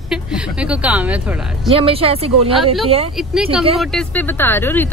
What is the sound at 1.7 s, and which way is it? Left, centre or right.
Speech, centre.